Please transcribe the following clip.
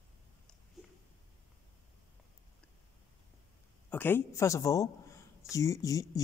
Okay, first of all, you